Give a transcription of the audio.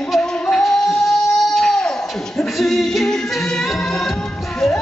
Whoa, whoa.